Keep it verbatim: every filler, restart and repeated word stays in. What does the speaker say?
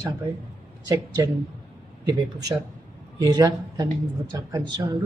Sampai Sekjen P B Pusat heran dan mengucapkan salut.